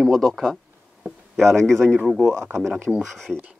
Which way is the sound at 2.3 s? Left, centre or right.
Right.